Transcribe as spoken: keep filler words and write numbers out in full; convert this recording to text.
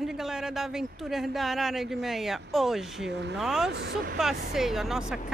Galera da Aventuras da Arara Edmeia. Hoje o nosso passeio, a nossa